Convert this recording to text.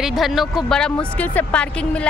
मेरी धन्नो को बड़ा मुश्किल से पार्किंग मिला।